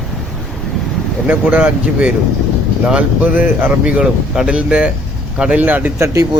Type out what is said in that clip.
എന്നെ കൂടെ 5 പേരും 40 അറബികളും കടലിന്റെ അടിത്തട്ടി പോയി.